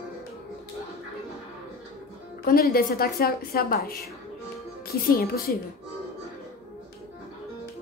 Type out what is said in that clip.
Quando ele der esse ataque, você abaixa. Que sim, é possível.